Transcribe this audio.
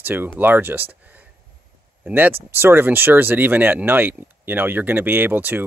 to largest. And that sort of ensures that even at night, you know, you're going to be able to